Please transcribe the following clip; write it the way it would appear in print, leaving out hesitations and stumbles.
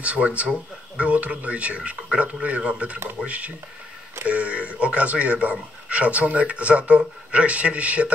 W słońcu było trudno i ciężko. Gratuluję wam wytrwałości. Okazuję wam szacunek za to, że chcieliście.